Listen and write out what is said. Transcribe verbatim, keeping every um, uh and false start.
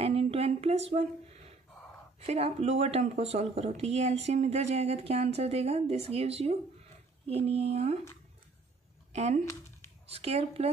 N into n plus one. फिर आप lower term को सॉल्व करो तो ये L C M इधर जाएगा तो क्या आंसर देगा, this gives you, ये नहीं है यहाँ, N square plus.